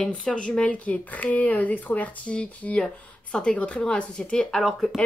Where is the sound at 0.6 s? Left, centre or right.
Left.